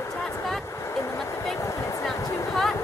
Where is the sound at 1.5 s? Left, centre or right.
Left.